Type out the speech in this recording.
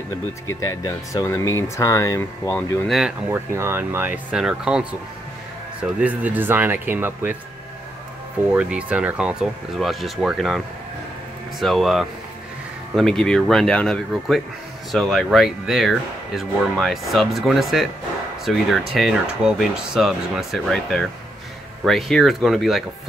The boot to get that done. So in the meantime, while I'm doing that, I'm working on my center console. So this is the design I came up with for the center console. This is what I was just working on. So let me give you a rundown of it real quick. So like right there is where my sub's going to sit. So either a 10 or 12 inch sub is going to sit right there. Right here is going to be like a